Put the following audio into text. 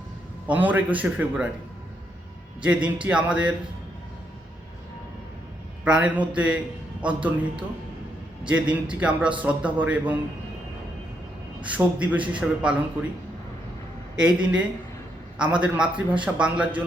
অমর 21শে ফেব্রুয়ারি, যে দিনটি আমাদের প্রাণের মধ্যে অন্তর্নিহিত, যে দিনটিকে আমরা শ্রদ্ধা ভরে এবং শোক দিবস হিসেবে পালন করি, এই দিনে আমাদের মাতৃভাষা বাংলার জন্য।